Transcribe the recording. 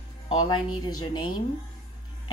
All I need is your name.